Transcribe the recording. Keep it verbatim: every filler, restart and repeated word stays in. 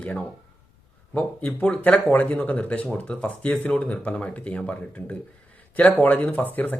ചെയ്യണോ? അപ്പോൾ ഇപ്പോൾ ചില കോളേജിൽ നിന്നൊക്കെ നിർദ്ദേശം കൊടുത്തത് ഫസ്റ്റ് ഇയേഴ്സിനോട് നിർബന്ധമായിട്ട് ചെയ്യാൻ പറഞ്ഞിട്ടുണ്ട്. ചില കോളേജിൽ നിന്ന് ഫസ്റ്റ് ഇയർ.